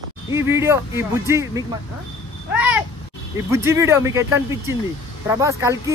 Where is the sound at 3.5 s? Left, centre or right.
Centre.